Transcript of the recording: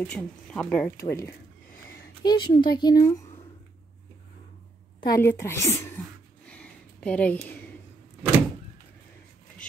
Eu tinha aberto ele. Ixi, não tá aqui não. Tá ali atrás. Pera aí.